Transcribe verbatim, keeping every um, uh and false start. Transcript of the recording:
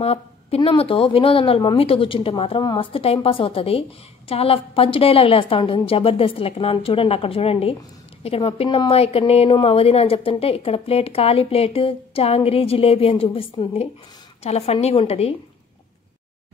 మా పిన్నమ్మతో వినోద్ అన్న మమ్మీతో కూర్చుంటే మాత్రం మస్తు టైం పాస్ అవుతుంది. చాలా పంచ్ డైలాగులు వేస్తూ ఉంటుంది జబర్దస్త్ లెక్క. నన్ను చూడండి, అక్కడ చూడండి, ఇక్కడ మా పిన్నమ్మ, ఇక్కడ నేను, మా వదిన అని చెప్తుంటే ఇక్కడ ప్లేట్ ఖాళీ ప్లేట్ జాంగిరి జిలేబీ అని చూపిస్తుంది. చాలా ఫన్నీగా ఉంటుంది.